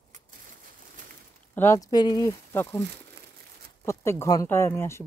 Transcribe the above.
Raspberry তখন প্রত্যেক ঘন্টায় আমি আসি।